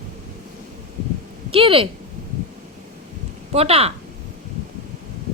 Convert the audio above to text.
কি রে পটা?